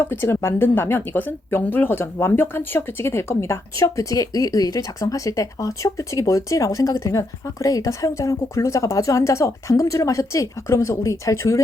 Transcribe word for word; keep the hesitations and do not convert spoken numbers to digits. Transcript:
규칙을 만든다면 이것은 명불허전 완벽한 취업 규칙이 될 겁니다. 취업 규칙의 의의를 작성하실 때 아, 취업 규칙이 뭐였지? 라고 생각이 들면 아, 그래, 일단 사용자랑 꼭 근로자가 마주 앉아서 담금주를 마셨지? 아, 그러면서 우리 잘 조율.